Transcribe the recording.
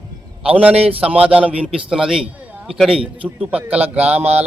అవుననే సమాధానం వినిపిస్తున్నది ఇక్కడి చుట్టుపక్కల గ్రామాల.